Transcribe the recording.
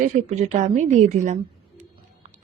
সেই পুজোটা আমি দিয়ে দিলাম।